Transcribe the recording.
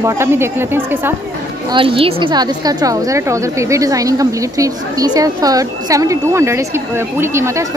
Bottom भी देख लेते हैं इसके साथ। और ये इसके साथ इसका ट्राउज़र है, ट्राउज़र पे भी designing complete 3 piece है। 7200 इसकी पूरी कीमत है।